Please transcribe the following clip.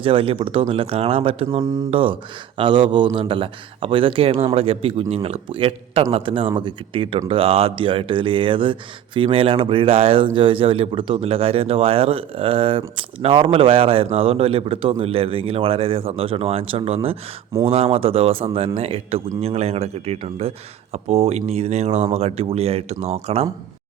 വലിയ പിടുത്തമൊന്നുമില്ല, കാണാൻ പറ്റുന്നുണ്ടോ അതോ പോകുന്നുണ്ടല്ല. അപ്പോൾ ഇതൊക്കെയാണ് നമ്മുടെ ഗപ്പി കുഞ്ഞുങ്ങൾ. 8 എണ്ണത്തിന് നമുക്ക് കിട്ടിയിട്ടുണ്ട് ആദ്യമായിട്ട്. ഇതിൽ ഏത് ഫീമെയിലാണ് ബ്രീഡ് ആയതെന്ന് ചോദിച്ചാൽ വലിയ പിടുത്തമൊന്നുമില്ല. കാര്യം എന്റെ വയറ് നോർമൽ വയറായിരുന്നു, അതുകൊണ്ട് വലിയ പിടുത്തമൊന്നുമില്ലായിരുന്നു. എങ്കിലും വളരെയധികം സന്തോഷമുണ്ട്. വാങ്ങിച്ചുകൊണ്ട് വന്ന് മൂന്നാമത്തെ ദിവസം തന്നെ 8 കുഞ്ഞുങ്ങളെയും കൂടെ കിട്ടിയിട്ടുണ്ട്. അപ്പോൾ ഇനി ഇതിനെയും കൂടെ നമുക്ക് അടിപൊളിയായിട്ട് നോക്കണം.